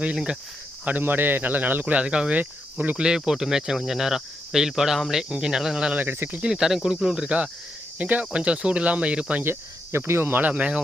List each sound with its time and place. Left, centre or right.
1.0 s speech: right
2.4 s speech: right
3.0 s speech: centre
5.9 s speech: right
6.4 s speech: centre
9.4 s cricket: right
10.3 s speech: right